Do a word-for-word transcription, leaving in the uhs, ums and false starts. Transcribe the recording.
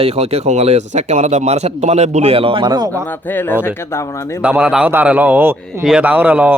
কে খঙালে আছে সেকে মানে মানে সেট মানে বুলি এলো মানে না থেলে সেকে দামনানি। দামানা ডাঙর তার এলো, ও হিয়ে ডাঙর এলো।